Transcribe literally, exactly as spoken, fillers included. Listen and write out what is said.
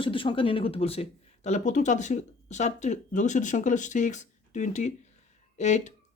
সিদ্ধ সংখ্যা নির্ণয় করতে বলছে। তাহলে প্রথম চার চারটে যোগসিদ্ধ সংখ্যা হলো six, twenty eight.